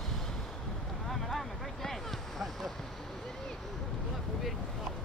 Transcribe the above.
Läheme, kõik.